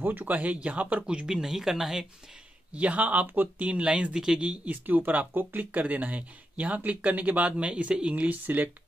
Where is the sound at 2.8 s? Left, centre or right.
Right.